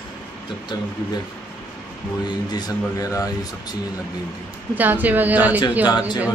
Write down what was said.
जब तक उनकी वो इंजेक्शन वगैरह ये सब चीज़ें लग गई थी, जांचें वगैरह। जांचें।